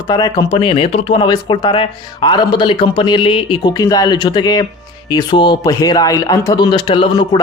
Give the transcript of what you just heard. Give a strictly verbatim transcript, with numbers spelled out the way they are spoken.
ಕಂಪನಿಯ ನೇತೃತ್ವವನ್ನು ವಹಿಸ್ಕೊಳ್ತಾರೆ. ಆರಂಭದಲ್ಲಿ ಕಂಪನಿಯಲ್ಲಿ ಈ ಕುಕಿಂಗ್ ಆಯಿಲ್ ಜೊತೆಗೆ ಈ soap, hair oil ಅಂಥದ್ದೊಂದಷ್ಟೆಲ್ಲವನ್ನು ಕೂಡ.